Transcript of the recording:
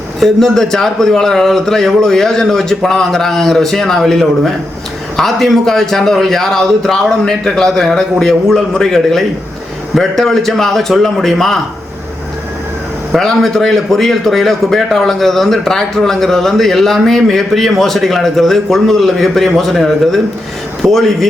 எந்தெந்த சார்பதிவாளர் அலுவலகத்தில் எவ்வளோ ஏஜென்ட் வச்சு பணம் வாங்குறாங்கிற விஷயம் நான் வெளியில் விடுவேன். அதிமுகவை சார்ந்தவர்கள் யாராவது திராவிட முன்னேற்ற கழகத்தில் நடக்கக்கூடிய ஊழல் முறைகேடுகளை வெட்ட வெளிச்சமாக சொல்ல முடியுமா? வேளாண்மை துறையில், பொறியியல் துறையில் குபேட்டா வழங்குறது வந்து, டிராக்டர் வழங்குறதுலேருந்து எல்லாமே மிகப்பெரிய மோசடிகள் நடக்கிறது. கொள்முதலில் மிகப்பெரிய மோசடி நடக்கிறது. போலி.